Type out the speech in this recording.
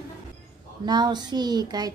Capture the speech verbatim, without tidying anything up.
Now see, kahit